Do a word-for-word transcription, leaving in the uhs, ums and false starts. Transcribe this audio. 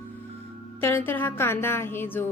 त्यानंतर हा कांदा आहे जो.